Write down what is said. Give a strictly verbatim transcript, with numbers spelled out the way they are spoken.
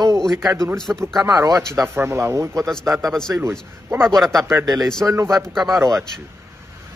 O Ricardo Nunes foi pro camarote da Fórmula um enquanto a cidade estava sem luz. Como agora está perto da eleição, ele não vai pro camarote.